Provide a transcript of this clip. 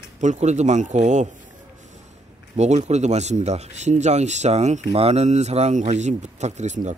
볼거리도 많고 먹을거리도 많습니다. 신장시장 많은 사랑 관심 부탁드리겠습니다.